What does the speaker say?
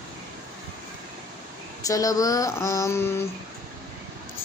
चल अब।